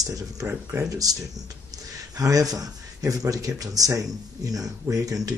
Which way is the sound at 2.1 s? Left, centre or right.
Right.